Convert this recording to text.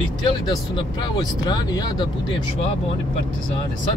Htjeli da su na pravoj strani, ja da budem Švabo, oni partizane. Sad